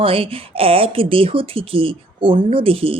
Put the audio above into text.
এক দেহ থেকে অন্য দেহে।